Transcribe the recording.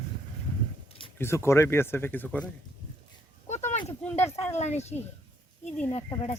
কিছু করে বিএসএফ এ কিছু করে? কত মানুষ ফুন্ডার সারলানে শিখে। কি দিন একটা বেড়া।